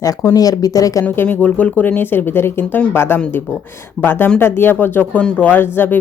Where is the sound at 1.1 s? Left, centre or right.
Left.